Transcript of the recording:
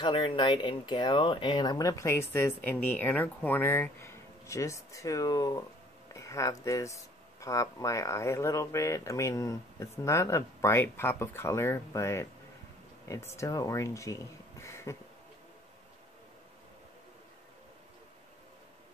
Color Night and Gale, and I'm going to place this in the inner corner just to have this pop my eye a little bit. I mean, it's not a bright pop of color, but it's still orangey.